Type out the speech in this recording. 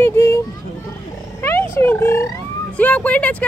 Hi sweetie. Shiva आपको नहीं touch.